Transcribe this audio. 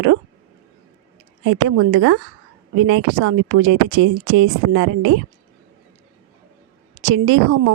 అయితే ముందుగా వినాయక స్వామి పూజ అయితే చేయిస్తున్నారండి. చండీ హోమం.